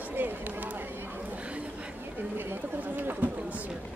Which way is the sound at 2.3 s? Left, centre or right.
Right.